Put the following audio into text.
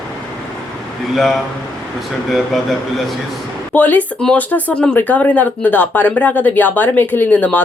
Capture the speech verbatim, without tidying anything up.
ജില്ലാ president ഏർബാദ് Abdul Azeez. Police മോഷണ സ്വർണം റിക്കവറി നടത്തുന്നത് പരമ്പരാഗത വ്യാപാര മേഖലയിൽ നിന്ന്.